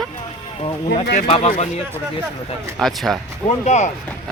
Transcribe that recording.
ওনাকে বাবা বানিয়ে করে দিয়েছিল তাই। আচ্ছা।